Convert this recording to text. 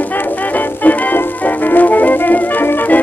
(no speech)